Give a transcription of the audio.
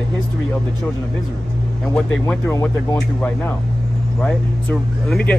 The history of the children of Israel and what they went through and what they're going through right now, right? So let me get.